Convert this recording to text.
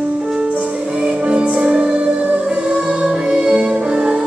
Take me to the river.